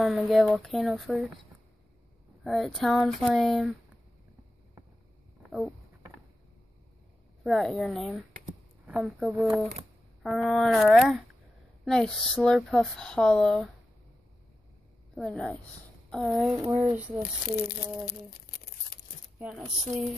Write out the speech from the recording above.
I'm gonna get Volcano first. Alright, Talonflame. Oh, forgot your name. Pumpkaboo. On a rare. Nice Slurpuff Holo. Really nice. Alright, where is the sleeve right here? Got no sleeve.